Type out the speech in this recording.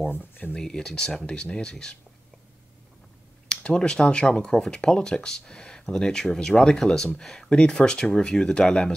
In the 1870s and 80s. To understand Sharman Crawford's politics and the nature of his radicalism, we need first to review the dilemmas.